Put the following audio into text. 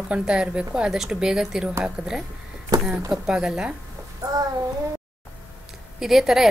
ನೋಡ್ಕೊತಾ ಇರಬೇಕು. ಆದಷ್ಟು ಬೇಗ ತಿರುವು ಹಾಕಿದ್ರೆ ಕಪ್ಪಾಗಲ್ಲ. ಇದೇ ಥರ.